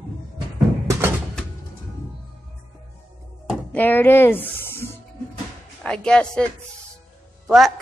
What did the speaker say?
There it is. I guess it's black.